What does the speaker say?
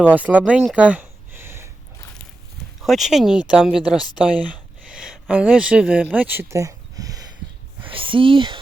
Слабенька. Хоча ні, там відростає. Але живе, бачите? Всі.